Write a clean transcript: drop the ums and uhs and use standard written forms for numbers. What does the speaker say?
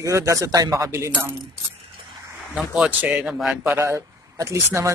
Siguro that's the time makabili ng kotse naman para at least naman.